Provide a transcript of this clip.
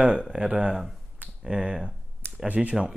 A gente não.